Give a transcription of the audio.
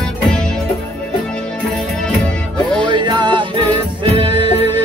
Oya hese.